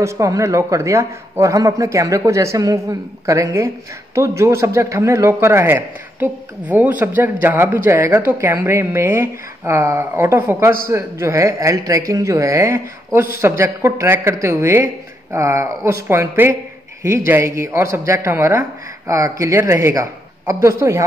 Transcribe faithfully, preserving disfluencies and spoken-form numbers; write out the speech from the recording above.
उसको हमने लॉक कर दिया और हम अपने कैमरे को जैसे मूव करेंगे तो जो सब्जेक्ट हमने लॉक करा है तो वो सब्जेक्ट जहां भी जाएगा तो कैमरे में ऑटो फोकस जो है, एल ट्रैकिंग जो है, उस सब्जेक्ट को ट्रैक करते हुए आ, उस पॉइंट पे ही जाएगी और सब्जेक्ट हमारा क्लियर रहेगा। अब दोस्तों यहाँ।